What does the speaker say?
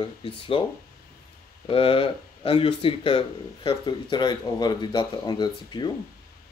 it's slow. And you still have to iterate over the data on the CPU.